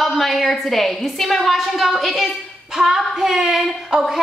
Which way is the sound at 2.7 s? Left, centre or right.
Centre.